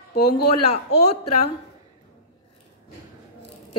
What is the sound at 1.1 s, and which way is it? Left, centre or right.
Speech, left.